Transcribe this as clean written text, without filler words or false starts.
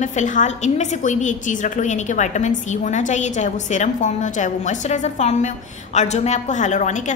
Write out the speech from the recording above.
में फ़िलहाल इनमें से कोई भी एक चीज़ रख लो, यानी कि विटामिन सी होना चाहिए, चाहे वो सीरम फॉर्म में हो चाहे वो मॉइस्चराइजर फॉर्म में हो। और जो मैं आपको हाइलुरोनिक